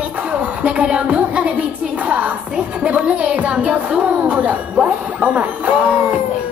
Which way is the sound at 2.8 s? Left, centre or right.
Right.